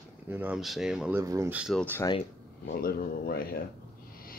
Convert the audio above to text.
You know what I'm saying? My living room's still tight. My living room right here.